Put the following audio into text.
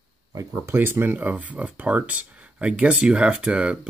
Like replacement of parts. I guess you have to.